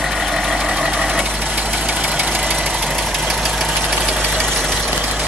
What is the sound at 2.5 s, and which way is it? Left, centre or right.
Vehicle, centre.